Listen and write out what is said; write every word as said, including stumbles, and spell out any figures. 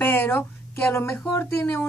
Pero que a lo mejor tiene un